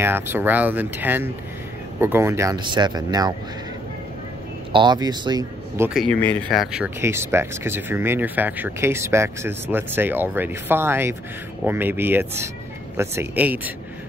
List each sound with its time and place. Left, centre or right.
0.0 s speech: centre
4.7 s speech: centre
5.9 s speech: centre